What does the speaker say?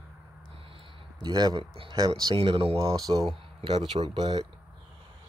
You haven't seen it in a while, so got the truck back.